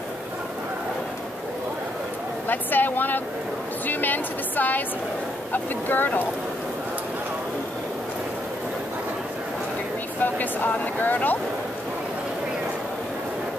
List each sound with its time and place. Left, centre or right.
2.4 s speech: left
10.2 s speech: left